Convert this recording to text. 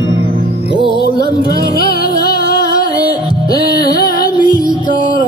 Con la de mi cara.